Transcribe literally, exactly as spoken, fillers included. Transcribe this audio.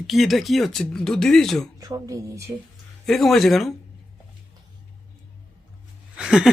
কি এটা কি হচ্ছে? দুধ দিয়ে দিয়েছো? সব দিয়ে দিয়েছি। এরকম হয়েছে কেন?